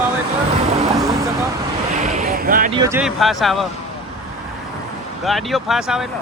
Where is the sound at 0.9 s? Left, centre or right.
Centre.